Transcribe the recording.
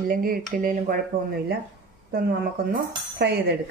ഇല്ലെങ്കിൽ ഇട്ടില്ലെങ്കിലും കുഴപ്പമൊന്നുമില്ല. ഇതൊന്ന് നമുക്കൊന്ന് ഫ്രൈ ചെയ്തെടുക്കാം.